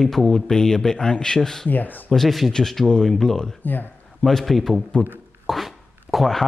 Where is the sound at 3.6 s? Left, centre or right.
Left.